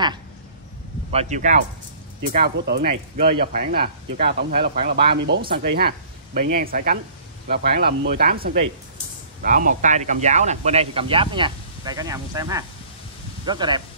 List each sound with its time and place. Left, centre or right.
1.1 s speech: right